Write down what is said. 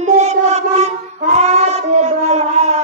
कफन हाथ बढ़ा।